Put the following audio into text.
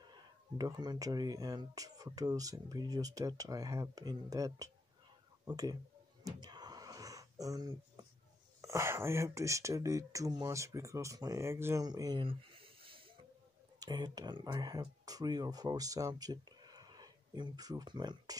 documentary and photos and videos that I have in that. Okay, and I have to study too much because my exam in it, and I have 3 or 4 subject improvement.